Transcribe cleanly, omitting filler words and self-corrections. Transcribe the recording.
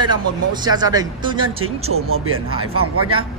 Đây là một mẫu xe gia đình tư nhân chính chủ ở biển Hải Phòng các bác nhá.